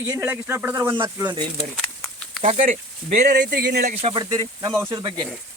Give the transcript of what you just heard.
ಏನ್ ಹೇಳಕ್ ಇಷ್ಟಪಡ್ತಾರ ಒಂದ್ ಮಾತು ಕೇಳೋಣ್ರಿ. ಇಲ್ಲಿ ಬರ್ರಿ ಕಾಕಾರಿ, ಬೇರೆ ರೈತರಿಗೆ ಏನ್ ಹೇಳಕ್ ಇಷ್ಟಪಡ್ತೀರಿ ನಮ್ಮ ಔಷಧ ಬಗ್ಗೆ?